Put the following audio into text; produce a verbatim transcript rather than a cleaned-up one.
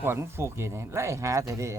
ก่อนมันฟูกอยู่นี่ไล่หาแต่เด้.